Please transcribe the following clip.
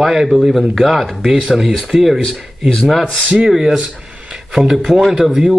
I Believe in God, based on his theories, is not serious from the point of view